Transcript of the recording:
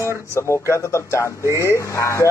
Semoga tetap cantik.